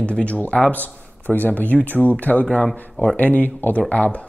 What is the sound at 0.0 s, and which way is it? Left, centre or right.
Speech, left.